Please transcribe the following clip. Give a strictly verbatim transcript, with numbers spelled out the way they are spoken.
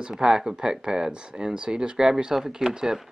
A pack of Pec pads, and so you just grab yourself a Q-tip.